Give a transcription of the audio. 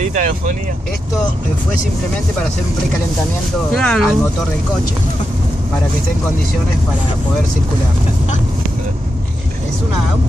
Esto fue simplemente para hacer un precalentamiento al motor del coche, para que esté en condiciones para poder circular. Es un